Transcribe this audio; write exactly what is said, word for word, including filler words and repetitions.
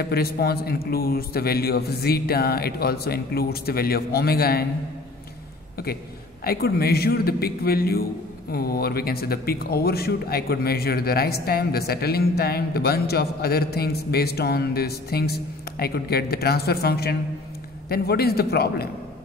Response includes the value of zeta, it also includes the value of omega n. Okay, I could measure the peak value, or we can say the peak overshoot. I could measure the rise time, the settling time, the bunch of other things. Based on these things, I could get the transfer function. Then what is the problem?